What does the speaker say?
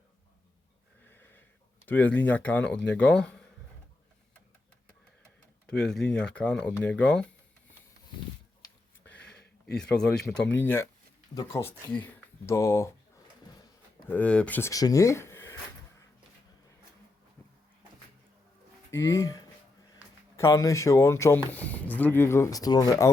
Tu jest linia CAN od niego. Tu jest linia CAN od niego. I sprawdzaliśmy tą linię do kostki, przy skrzyni. I kany się łączą z drugiej strony.